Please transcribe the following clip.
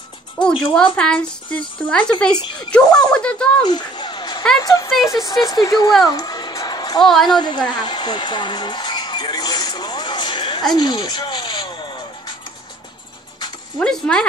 Oh, Joel passes this to Handsome Face. Joel with the dunk! Handsome Face assist to Joel. Oh, I know they're gonna have court bomb this. I knew it. What is my